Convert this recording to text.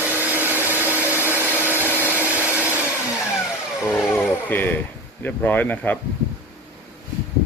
โอเค เรียบร้อยนะครับ